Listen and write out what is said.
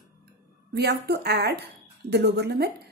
We have to add the lower limit.